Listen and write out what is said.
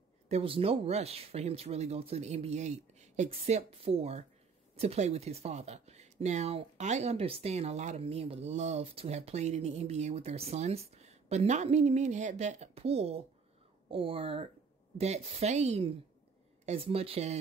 There was no rush for him to really go to the NBA except for to play with his father. Now, I understand a lot of men would love to have played in the NBA with their sons, but not many men had that pull or that fame as much as